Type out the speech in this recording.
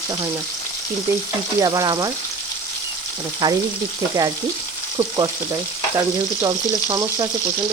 হয় না, কিন্তু এই শীতই আবার আমার মানে শারীরিক দিক থেকে আর কি খুব কষ্ট দেয়, কারণ যেহেতু টনসিলের সমস্যা আছে, প্রচণ্ড।